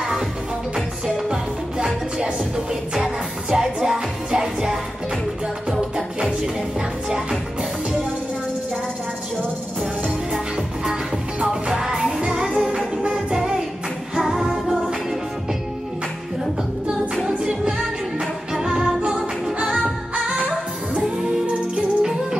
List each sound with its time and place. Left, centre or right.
1.0 s music: centre
11.6 s music: right
17.3 s music: right
19.1 s music: centre
21.7 s music: centre